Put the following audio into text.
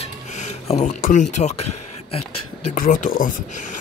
I couldn't talk at the grotto of